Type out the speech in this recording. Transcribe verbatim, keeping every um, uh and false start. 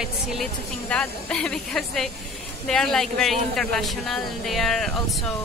Silly to think that because they they are like very international and they are also.